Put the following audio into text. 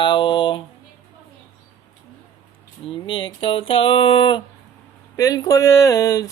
า มีเมฆเทาๆ เป็นคน